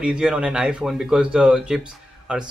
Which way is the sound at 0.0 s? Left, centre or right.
Centre.